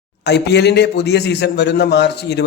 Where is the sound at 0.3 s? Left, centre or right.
Left.